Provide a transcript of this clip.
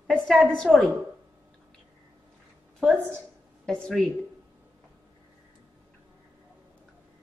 Let's start the story. First, let's read.